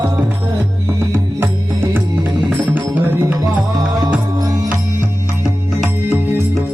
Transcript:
कीर्ती, Haripath कीर्ती.